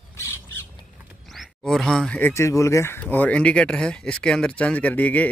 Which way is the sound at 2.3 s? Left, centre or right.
Left.